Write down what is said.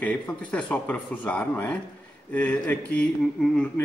Ok, portanto isto é só parafusar, não é? Aqui.